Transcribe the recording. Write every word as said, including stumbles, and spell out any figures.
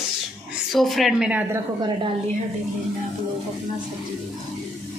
So friend, मैंने अदरक वगैरह डाल लिया है। देख लीजिए, मैं आप लोगों को अपना सब्जी दिखा।